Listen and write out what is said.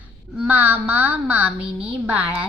मामा मामीनी बाळा.